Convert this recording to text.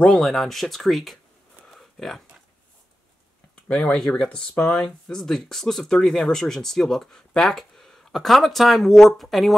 Rolling on Schitt's Creek. Yeah. But anyway, here we got the spine. This is the exclusive 30th anniversary edition steelbook. Back, a comic time warp. Anyone